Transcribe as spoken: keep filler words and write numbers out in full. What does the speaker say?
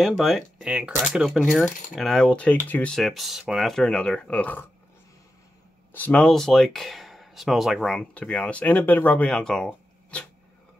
Stand by and crack it open here, and I will take two sips, one after another. Ugh. Smells like, smells like rum, to be honest, and a bit of rubbing alcohol.